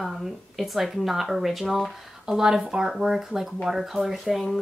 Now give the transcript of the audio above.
It's like not original. A lot of artwork, like watercolor things.